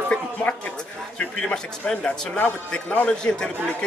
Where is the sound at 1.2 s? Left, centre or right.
Centre.